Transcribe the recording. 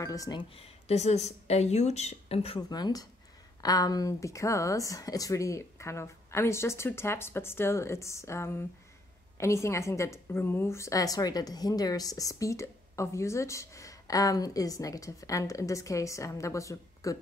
Listening. This is a huge improvement because it's really kind of, I mean, it's just two taps, but still it's anything I think that removes, sorry, that hinders speed of usage is negative. And in this case, that was a good.